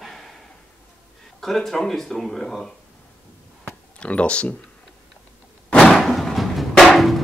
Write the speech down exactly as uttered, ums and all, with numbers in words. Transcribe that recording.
Hva er det trangeste rommet vi har? Dassen.